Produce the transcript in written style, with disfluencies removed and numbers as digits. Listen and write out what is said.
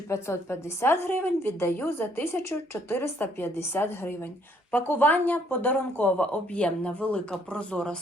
550 гривень, віддаю за 1450 гривень. Пакування: подарункова об'ємна велика прозора.